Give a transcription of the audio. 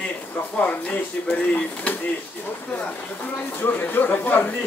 Захар нижче бери і все нижче. Захар.